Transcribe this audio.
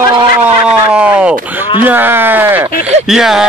Oh! Yeah! Yeah!